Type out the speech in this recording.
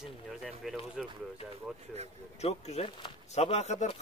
Dinliyoruz hem böyle huzur buluyoruz abi, oturuyoruz böyle. Çok güzel. Sabaha kadar.